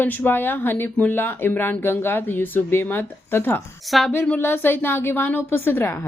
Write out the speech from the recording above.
પંચવાયા, હનીફ મુલ્લા, ઇમરાન ગંગાત, યુસુફ બેમત તથા સાબિર મુલ્લા સહિતના આગેવાનો ઉપસ્થિત રહ્યા.